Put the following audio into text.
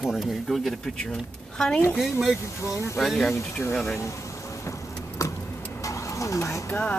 Corner here. Go and get a picture, honey. Honey? You can't make it corner. Right here. I can just turn around right here. Oh my God.